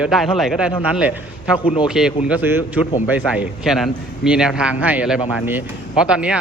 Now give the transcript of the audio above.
ได้เท่าไหร่ก็ได้เท่านั้นแหละ ถ้าคุณโอเค คุณก็ซื้อชุดผมไปใส่แค่นั้นมีแนวทางให้อะไรประมาณนี้ เพราะตอนนี้